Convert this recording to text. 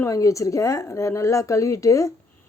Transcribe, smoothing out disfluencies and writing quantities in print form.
வாங்கி வச்சுருக்கேன். அதை நல்லா கழுவிட்டு.